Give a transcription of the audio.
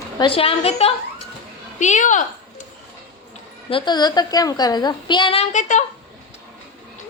પછી આમ કહેતો પીવો જતો જતો કેમ કરે છે? પિયા નામ કહેતો.